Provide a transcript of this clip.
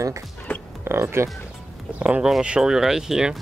Okay, I'm gonna show you right here.